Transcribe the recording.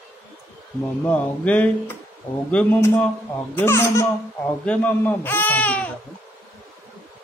मम्मा आगे आगे मम्मा आगे मम्मा आगे मम्मा, बहुत।